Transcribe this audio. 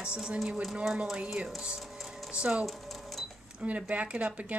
Than you would normally use. So I'm going to back it up again.